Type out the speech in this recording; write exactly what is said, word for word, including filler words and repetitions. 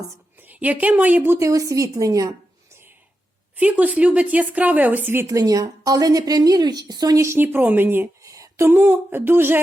Яке має бути освітлення? Фікус любить яскраве освітлення, але не прямі сонячні промені. Тому дуже